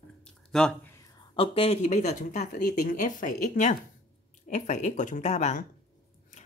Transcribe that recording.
Rồi, ok, thì bây giờ chúng ta sẽ đi tính f phẩy x nhá. F phẩy x của chúng ta bằng.